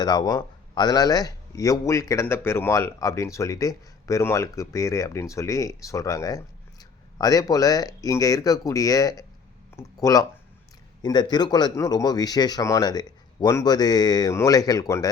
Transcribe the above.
தாவும் அதனால் எவ்வுள் கிடந்த பெருமாள் அப்படின்னு சொல்லிட்டு பெருமாளுக்கு பேர் அப்படின்னு சொல்லி சொல்கிறாங்க. அதே போல் இங்கே இருக்கக்கூடிய குளம், இந்த திருக்குளத்தும் ரொம்ப விசேஷமானது. 9 மூலைகள் கொண்ட.